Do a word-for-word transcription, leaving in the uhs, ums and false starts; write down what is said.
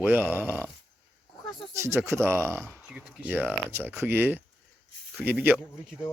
뭐야. 진짜 크다. 이야, 자, 크기. 크기 비교. 우리 기대.